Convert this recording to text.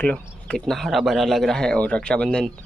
लो कितना हरा भरा लग रहा है। और रक्षाबंधन।